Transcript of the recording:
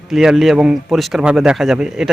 Clearly এবং পরিষ্কারভাবে দেখা যাবে। এটা।